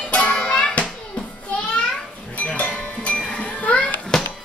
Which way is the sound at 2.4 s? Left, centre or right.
Left.